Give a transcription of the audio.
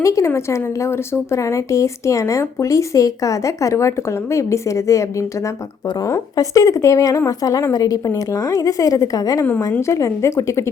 இன்றைக்கி நம்ம சேனலில் ஒரு சூப்பரான டேஸ்டியான புளி சேர்க்காத கருவாட்டு குழம்பு எப்படி செய்கிறது அப்படின்றதான் பார்க்க போகிறோம். ஃபஸ்ட்டு இதுக்கு தேவையான மசாலா நம்ம ரெடி பண்ணிடலாம். இது செய்கிறதுக்காக நம்ம மஞ்சள் வந்து குட்டி குட்டி